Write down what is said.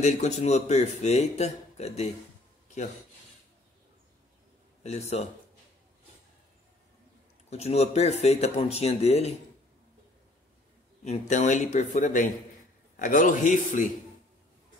Dele continua perfeita. Cadê? Aqui, ó. Olha só. Continua perfeita a pontinha dele. Então ele perfura bem. Agora o rifle.